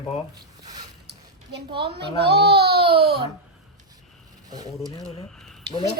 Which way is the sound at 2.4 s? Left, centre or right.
Right.